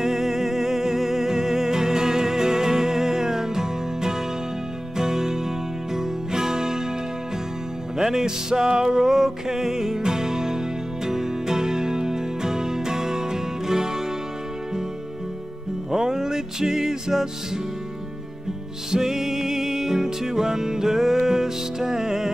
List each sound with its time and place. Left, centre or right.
0.0 s music: centre
8.0 s music: centre
8.9 s music: centre
15.9 s music: centre
18.9 s music: centre